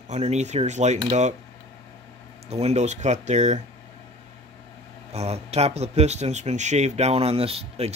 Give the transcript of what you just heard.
Underneath here is lightened up. The window's cut there. Top of the piston's been shaved down on this.